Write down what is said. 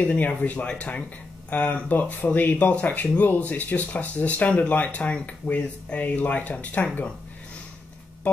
Than the average light tank, but for the bolt action rules it's just classed as a standard light tank with a light anti-tank gun.